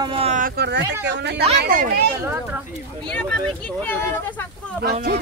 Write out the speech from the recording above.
Como acordate que uno está más débil que el otro. Mira, papi, aquí criaderos de zancudo.